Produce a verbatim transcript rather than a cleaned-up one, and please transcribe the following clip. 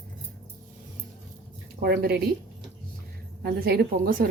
குழம்பு ரெடி. அந்த சைடு பொங்க சோறு.